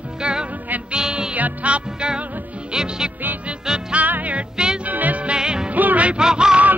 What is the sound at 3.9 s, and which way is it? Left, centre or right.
Music, right.